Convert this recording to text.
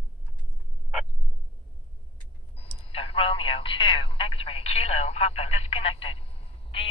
Romeo 2 X-ray Kilo Papa disconnected.